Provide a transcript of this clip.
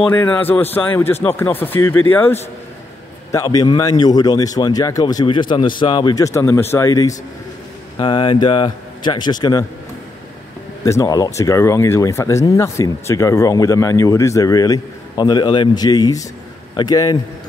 Morning, and as I was saying, we're just knocking off a few videos. That'll be a manual hood on this one, Jack. Obviously, we've just done the Saab, we've just done the Mercedes, and Jack's just gonna... There's not a lot to go wrong, is there? In fact, there's nothing to go wrong with a manual hood, is there really? On the little MGs. Again,